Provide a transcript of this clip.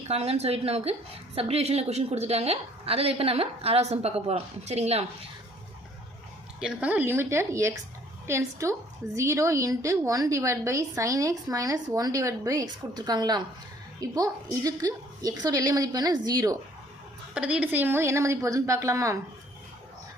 காணுங்கன்னு சொல்லிட்டு நமக்கு சப்டிவிஷனில் கொஷின் கொடுத்துட்டாங்க. அதில் இப்போ நம்ம ஆறாவது சம் பார்க்க போகிறோம், சரிங்களா? என்ன? Limit x tends to 0 into 1 divide by sine x minus 1 divide by x கொடுத்துருக்காங்களா? இப்போது இதுக்கு எக்ஸோட எல்லை மதிப்பு என்ன? ஜீரோ. பிரதியீடு செய்யும் போது என்ன மதிப்பு வருதுன்னு பார்க்கலாமா?